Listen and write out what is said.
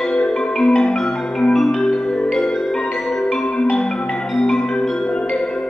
(no speech)